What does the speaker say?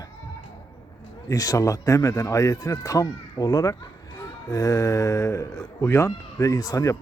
İnşallah demeden ayetine tam olarak uyan ve insan yap.